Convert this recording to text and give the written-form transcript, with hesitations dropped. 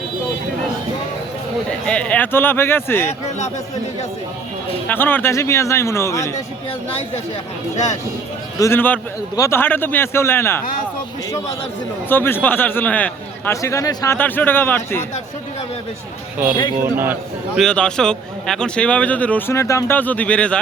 এত লাভে গেছে। লাভে চলে গেছে। এখন আর দেশে পেঁয়াজ নাই মনে হবে না। দেশি পেঁয়াজ নাই দেশে এখন, শেষ। দুদিন পর গত হাটে তো পেঁয়াজ কেউ নেয় না। হ্যাঁ, 2400 বাজার ছিল। 2400 বাজার ছিল, হ্যাঁ, আর সেখানে 700-800 টাকা বাড়তি। 700-800 টাকা বেশি। সর্বনাশ। প্রিয় দর্শক, এখন সেইভাবে যদি রসুনের দামটাও যদি বেড়ে যায়।